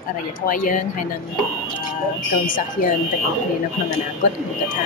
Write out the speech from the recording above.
អរិយធម៌យើងហើយនិងកូនសិស្សយើងទាំងអស់គ្នានៅក្នុងអនាគតខ្ញុំគិតថា។